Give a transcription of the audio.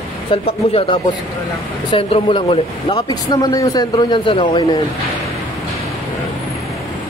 Salpak mo siya tapos sentro mo lang ulit. Nakapix naman na yung sentro niyan, sir. Okay na yan.